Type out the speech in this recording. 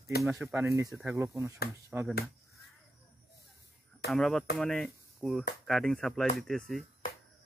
3 মাসে পানির নিচে থাকলেও কোনো সমস্যা হবে না। আমরা বর্তমানে কাটিং সাপ্লাই দিতেছি।